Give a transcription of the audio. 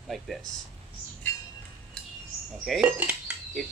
Like this. Okay? It